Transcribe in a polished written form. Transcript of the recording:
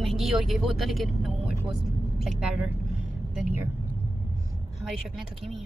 महंगी और ये वो होता, लेकिन no, it was like better than here. हमारी शक्लें थकी हुई हैं।